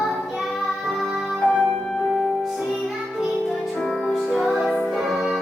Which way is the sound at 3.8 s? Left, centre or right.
Centre.